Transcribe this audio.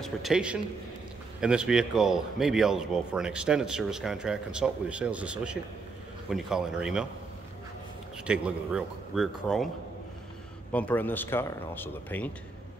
Transportation, and this vehicle may be eligible for an extended service contract. Consult with your sales associate when you call in or email. So take a look at the rear chrome bumper on this car and also the paint.